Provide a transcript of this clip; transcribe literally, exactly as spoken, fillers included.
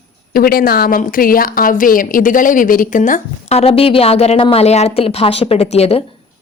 ഇവിടെ നാമം, ക്രിയ, അവ്യയം ഇതുകളെ വിവരിക്കുന്ന അറബി വ്യാകരണം മലയാളത്തിൽ ഭാഷപ്പെടുത്തിയത്.